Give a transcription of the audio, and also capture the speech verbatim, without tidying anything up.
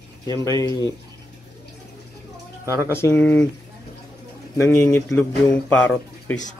Yan ba'y para kasing nangingitlog yung parrot fish.